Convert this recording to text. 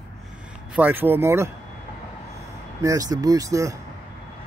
5.4 motor, master booster.